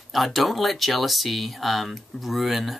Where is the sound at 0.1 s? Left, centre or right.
Centre.